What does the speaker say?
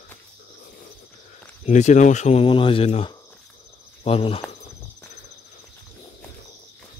নিচে নামার সময় মনে হয় যে না পারবো না।